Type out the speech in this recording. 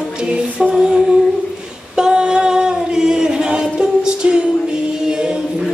Define, but it happens to me every.